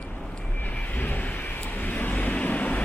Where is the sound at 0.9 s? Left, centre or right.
Left.